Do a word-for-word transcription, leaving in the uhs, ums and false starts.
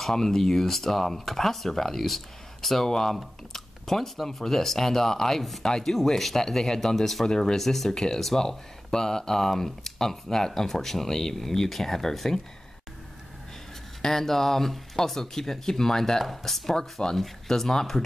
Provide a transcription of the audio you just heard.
Commonly used um, capacitor values. So um, points to them for this, and uh, I I do wish that they had done this for their resistor kit as well. But um, um, that unfortunately you can't have everything. And um, also keep keep in mind that SparkFun does not produce.